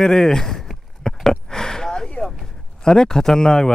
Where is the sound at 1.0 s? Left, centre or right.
Centre.